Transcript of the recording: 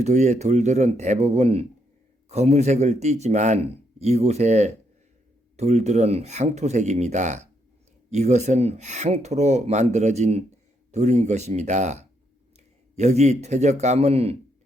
제주도의 돌들은 대부분 검은색을 띠지만 이곳의 돌들은 황토색입니다. 이것은 황토로 만들어진 돌인 것입니다. 여기 퇴적암은